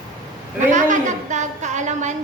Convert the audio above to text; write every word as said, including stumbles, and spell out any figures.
Nakakadagdag kaalaman.